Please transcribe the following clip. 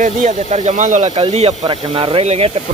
3 días de estar llamando a la alcaldía para que me arreglen este problema.